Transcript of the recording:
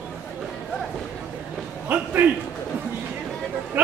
反省。